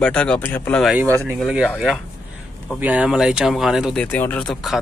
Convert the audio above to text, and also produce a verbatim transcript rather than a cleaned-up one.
बैठा, गप शप लगाई, बस निकल के आ गया। तो अभी आया मलाई चाप खाने, तो देते हैं ऑर्डर, तो खा।